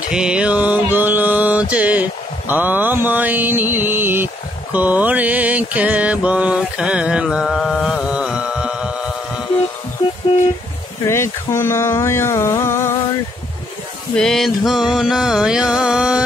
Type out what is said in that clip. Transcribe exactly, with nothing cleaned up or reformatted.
ঢেউগুলো যে আমায় নিয়ে করে কেবল খেলা। রেখো না আর বেঁধো না।